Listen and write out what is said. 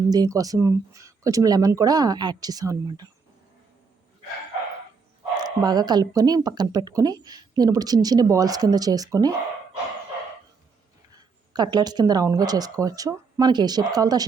దీనికోసం కొంచెం లెమన్ కూడా యాడ్ చేసాం అనమాట. బాగా కలుపుకొని పక్కన పెట్టుకుని నేను ఇప్పుడు చిన్న చిన్న బాల్స్ కింద చేసుకుని కట్లెట్స్ కింద రౌండ్గా చేసుకోవచ్చు. మనకి ఏ షేప్ కావాలో ఆ.